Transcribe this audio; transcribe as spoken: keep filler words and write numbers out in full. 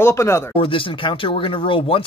Roll up another. For this encounter, we're gonna roll once.